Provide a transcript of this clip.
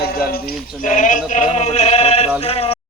గారిని దీవించండి. ఆయనకున్న ప్రేమ బట్టి స్తోత్రాలు.